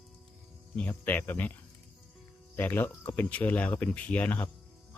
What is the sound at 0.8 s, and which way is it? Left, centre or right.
Speech, left.